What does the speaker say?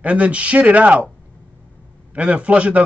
And then shit it out. And then flush it down.